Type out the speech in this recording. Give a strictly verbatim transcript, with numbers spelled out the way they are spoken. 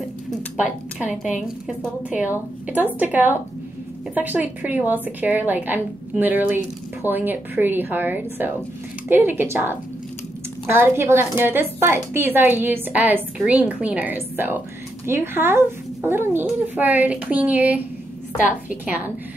Butt kind of thing, his little tail. It does stick out. It's actually pretty well secure. Like, I'm literally pulling it pretty hard, so they did a good job. A lot of people don't know this, but these are used as screen cleaners. So if you have a little need for to clean your stuff, you can.